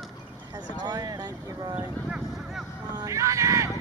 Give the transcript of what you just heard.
Hesitate. Thank you, Roy. Come on.